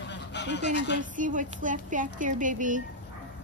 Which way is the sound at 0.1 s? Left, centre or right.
Left.